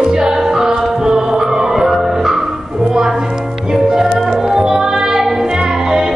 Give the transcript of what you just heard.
Just a boy. What? You just want.